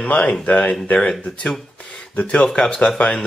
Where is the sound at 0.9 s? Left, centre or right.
Centre.